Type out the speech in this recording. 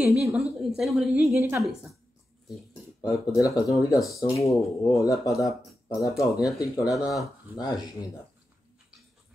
Minha irmã não sei o número de ninguém de cabeça. Para poder ela fazer uma ligação ou olhar para dar para alguém, tem que olhar na agenda.